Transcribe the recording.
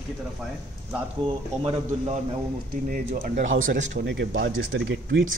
की तरफ आए। रात को उमर अब्दुल्ला और महबूबा मुफ्ती ने जो under house arrest होने के बाद जिस तरह के ट्वीट्स।